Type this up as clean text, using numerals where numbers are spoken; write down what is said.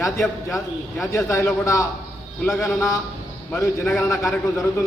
జాతీయ స్థాయిలో కూడా కులగణన మరియు జనగణన కార్యక్రమం జరుగుతుంది.